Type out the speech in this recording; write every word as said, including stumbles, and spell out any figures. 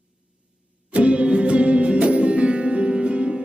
(no speech)